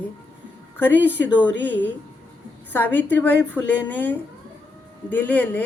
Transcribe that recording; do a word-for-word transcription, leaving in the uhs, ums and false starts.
खरी शिदोरी सावित्रीबाई फुलेने दिलेले.